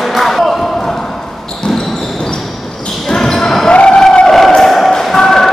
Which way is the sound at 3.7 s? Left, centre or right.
Left.